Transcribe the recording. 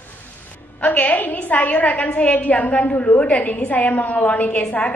Oke, ini sayur akan saya diamkan dulu dan ini saya mengeloni Kesa.